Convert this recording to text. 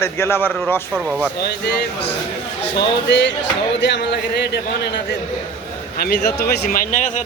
গেলে আবার রস পড়বো আবার। সৌদি সৌদি আমার লাগে রেটে বনে না যে আমি যত কইছি মাইনা গেছে।